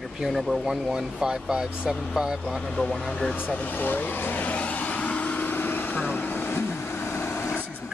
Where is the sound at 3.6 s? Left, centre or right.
Left.